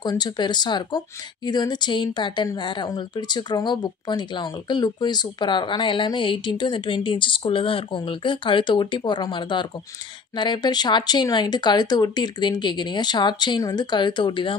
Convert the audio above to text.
கொஞ்சம் பெருசாக இருக்கும். இது வந்து செயின் பேட்டர்ன் வேறு. உங்களுக்கு பிடிச்சிருக்கிறவங்க புக் பண்ணிக்கலாம். உங்களுக்கு லுக் வைஸ் சூப்பராக இருக்கும். ஆனால் எல்லாமே 18 to இந்த 20 இன்ச்சஸ்க்குள்ளே தான் இருக்கும். உங்களுக்கு கழுத்தை ஒட்டி போடுற மாதிரி தான் இருக்கும். நிறைய பேர் ஷார்ட் செயின் வாங்கிட்டு கழுத்தை ஒட்டி இருக்குதேன்னு கேட்குறீங்க. ஷார்ட் செயின் வந்து கழுத்தை ஒட்டி தான்.